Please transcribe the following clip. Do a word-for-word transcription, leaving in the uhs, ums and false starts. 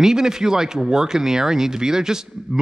And even if you like work in the area and need to be there, just